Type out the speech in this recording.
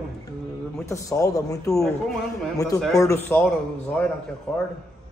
Muita solda, muito. É comando mesmo, tá muito pôr do sol no zóio, na que acorda.